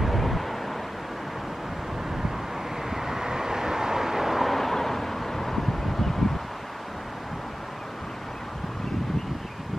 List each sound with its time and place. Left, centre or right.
0.0 s thunder: centre
2.9 s vehicle: centre
4.5 s vehicle: centre